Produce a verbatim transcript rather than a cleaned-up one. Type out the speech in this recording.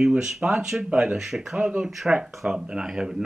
He was sponsored by the Chicago Track Club, and I have